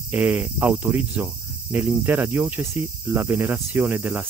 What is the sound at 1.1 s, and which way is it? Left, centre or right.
Cricket, right.